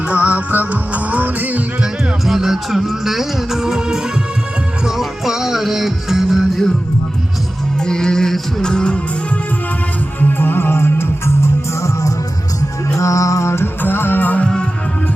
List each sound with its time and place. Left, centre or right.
0.1 s music: right
1.8 s music: centre
7.9 s music: centre
10.2 s music: left
12.9 s mantra: left
13.8 s music: left
14.4 s music: centre